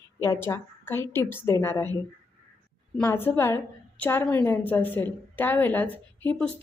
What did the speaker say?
याच्या काही टिप्स देणार आहे. माझं बाळ 4 महिन्यांचं असेल त्यावेळेलाच ही पुस्तकं.